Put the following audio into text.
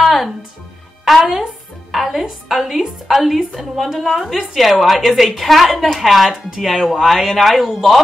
And Alice in Wonderland. This DIY is a Cat in the Hat DIY, and I love